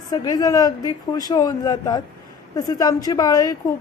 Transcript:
सगळेजण अगदी खुश होऊन जातात. तसेच आमची बाळंही खूप.